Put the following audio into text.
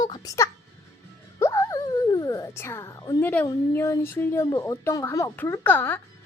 갑시다. 자, 오늘의 운전 실력은 어떤가 한번 볼까?